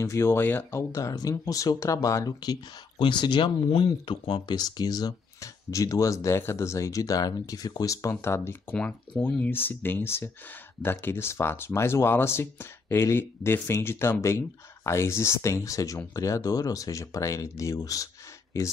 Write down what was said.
Enviou aí ao Darwin o seu trabalho, que coincidia muito com a pesquisa de 2 décadas aí de Darwin, que ficou espantado com a coincidência daqueles fatos. Mas o Wallace, ele defende também a existência de um criador, ou seja, para ele Deus existe.